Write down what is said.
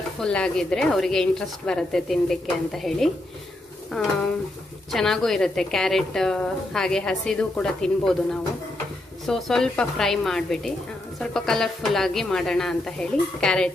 Full ಆಗಿದ್ದರೆ ಅವರಿಗೆ interest ಬರುತ್ತೆ ತಿನ್ನಲಿಕ್ಕೆ ಅಂತ ಹೇಳಿ. ಚೆನ್ನಾಗೂ ಇರುತ್ತೆ ಕ್ಯಾರೆಟ್, ಹಾಗೆ ಹಸಿದು ಕೂಡ ತಿನ್ಬೋದು ನಾವು. ಸೊ ಸ್ವಲ್ಪ ಫ್ರೈ ಮಾಡಿಬಿಟ್ಟು ಸ್ವಲ್ಪ ಕಲರ್ಫುಲ್ಲಾಗಿ ಮಾಡೋಣ ಅಂತ ಹೇಳಿ ಕ್ಯಾರೆಟ್.